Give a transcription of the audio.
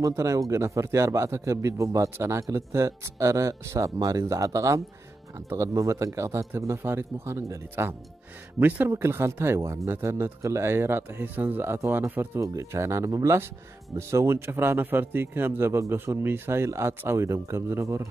ናይ ውግእ ነፈርቲ፣ ኣርባዕተ ከቢድ ቦምባ ዝጸዕና፣ ክልተ ጸረ ሳብማሪን ዝዓጠቓ፣ ሓንቲ ቅድመ መጠንቀቕታ ትህብ ነፋሪት ምዃነን ገሊጻ። ሚኒስተር ምክልኻል ታይዋን ነተን ነቲ ክሊ ኣየራ ጥሒሰን ዝኣተዋ ነፈርቲ ውግእ ቻይና ንምምላስ ንሰን እውን ጭፍራ ነፈርቲ ከም ዘበገሱን ሚሳይል ኣጻዊዶም ከም ዝነበሩን።